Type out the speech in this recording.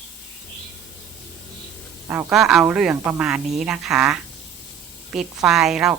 เราก็เอาเหลืองประมาณนี้นะคะ ปิดไฟเรา